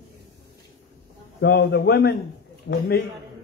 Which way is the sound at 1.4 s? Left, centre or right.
Left.